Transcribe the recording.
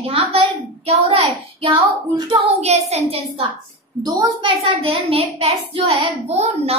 यहाँ पर क्या हो रहा है, यहाँ उल्टा हो गया इस सेंटेंस का। Those pets are there में पेट्स जो है वो।